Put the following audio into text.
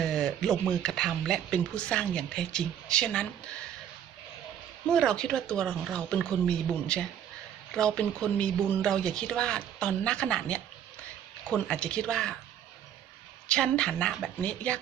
ลงมือกระทำและเป็นผู้สร้างอย่างแท้จริง ฉะนั้น เมื่อเราคิดว่าตัวของเราเป็นคนมีบุญใช่ เราเป็นคนมีบุญเราอย่าคิดว่าตอนณขณะเนี้ย คนอาจจะคิดว่า ฉันฐานะแบบนี้ยาก